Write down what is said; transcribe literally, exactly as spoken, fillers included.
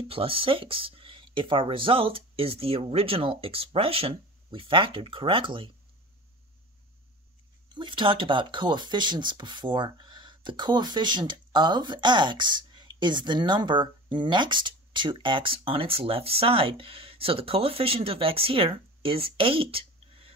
Plus six. If our result is the original expression, we factored correctly. We've talked about coefficients before. The coefficient of x is the number next to x on its left side. So the coefficient of x here is eight.